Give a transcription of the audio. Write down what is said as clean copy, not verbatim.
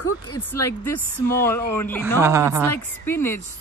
Cook, it's like this small only, no? It's like spinach.